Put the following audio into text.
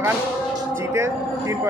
জিতে 3।